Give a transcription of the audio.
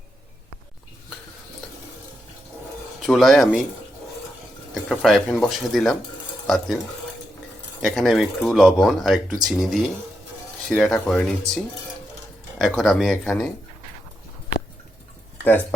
চুলায় আমি একটা ফ্রাই প্যান বসিয়ে দিলাম, পাতিল। এখানে আমি একটু লবণ আর একটু চিনি দিয়ে শিরাটা করে নিচ্ছি। এখন আমি এখানে তেজপাতা।